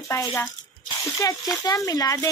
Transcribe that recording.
पाएगा। इसे अच्छे से हम मिला देंगे।